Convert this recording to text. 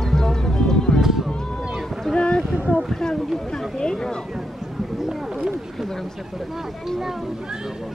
Dá se to opravdu tady?